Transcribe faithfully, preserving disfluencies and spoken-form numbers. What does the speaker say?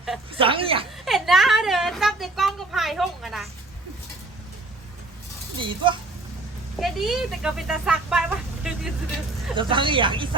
สังอย่าง เห็นหน้าเดินจับในกล้องกับพายห้องอะนะ ดีตัว แกดีแต่ก็เป็นตาสักบ้านบ้าน จะสังอย่างอี